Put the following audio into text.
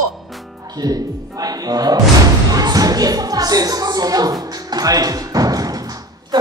Ok. Aham. Licença, só um. Aí.